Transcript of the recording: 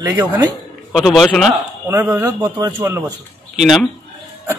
লেগে ওখানেই। কত বয়স ওনার? ওনার বয়স বর্তমানে 54 বছর। কি নাম?